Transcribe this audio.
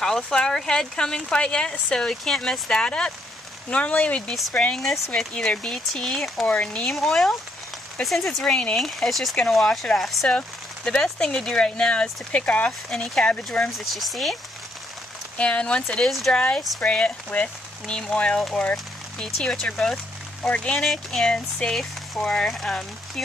Cauliflower head coming quite yet, so we can't mess that up. Normally we'd be spraying this with either BT or neem oil, but since it's raining, it's just going to wash it off. So the best thing to do right now is to pick off any cabbageworms that you see, and once it is dry, spray it with neem oil or BT, which are both organic and safe for humans.